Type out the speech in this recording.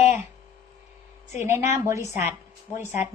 ซื้อในนามบริษัท บริษัท